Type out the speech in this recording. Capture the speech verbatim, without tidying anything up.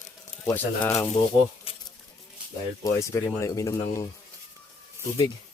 Kuha siya ng buko. Dahil po ay si Kuya Raymond ay uminom ng tubig.